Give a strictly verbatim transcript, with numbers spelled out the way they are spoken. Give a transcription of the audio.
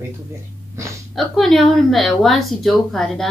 Beektuu feene. እኮ እኔ አሁን waan si jedhu kaalidha.